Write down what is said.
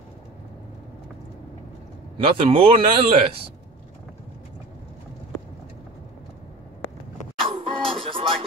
Nothing more, nothing less. Just like.